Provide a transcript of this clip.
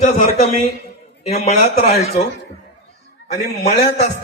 सारखं मी या मळ्यात राहायचो आणि मळ्यात.